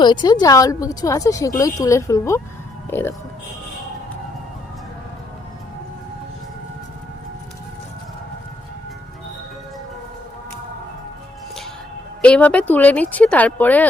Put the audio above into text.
হয়েছে, যা অল্প কিছু আছে সেগুলোই তুলে ফেলবো। এই দেখো, এইভাবে তুলে নিচ্ছি। তারপরে